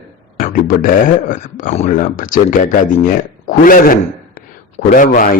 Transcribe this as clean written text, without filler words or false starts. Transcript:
அப்படிப்பட்ட அவங்கள பச்சை கேட்காதீங்க. குலகன் குடவாய்.